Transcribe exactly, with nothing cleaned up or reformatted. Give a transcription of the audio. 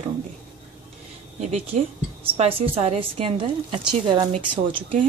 करूँगी। ये देखिए स्पाइसेस सारे इसके अंदर अच्छी तरह मिक्स हो चुके हैं।